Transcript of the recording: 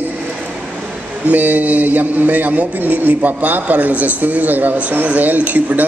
Me llamó mi papá para los estudios de grabaciones de él, Q.